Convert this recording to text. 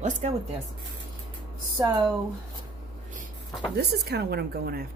Let's go with this. So this is kind of what I'm going after.